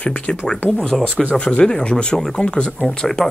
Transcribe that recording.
Fait piquer pour les poux pour savoir ce que ça faisait. D'ailleurs, je me suis rendu compte qu'on ne savait pas.